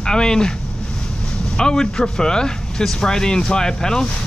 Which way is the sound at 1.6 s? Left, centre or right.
Centre.